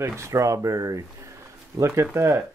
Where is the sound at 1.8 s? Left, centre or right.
Right.